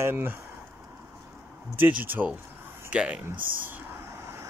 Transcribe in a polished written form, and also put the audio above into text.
Digital games.